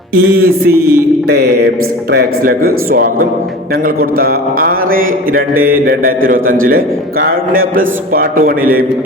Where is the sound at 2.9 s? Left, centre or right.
Right.